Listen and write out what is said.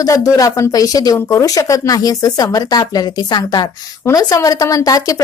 सुद्धा दूर आपण पैसे देऊन करू शकत नाही असं समर्थ आपल्याला ते सांगतात. म्हणून समर्थ म्हणतात की.